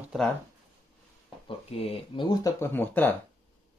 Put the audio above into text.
Mostrar, porque me gusta pues mostrar.